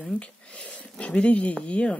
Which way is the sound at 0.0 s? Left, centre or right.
Left.